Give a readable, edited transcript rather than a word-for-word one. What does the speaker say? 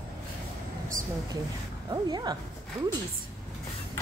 I'm smoking. Oh yeah, booties.